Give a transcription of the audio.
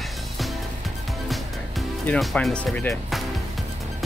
You don't find this every day.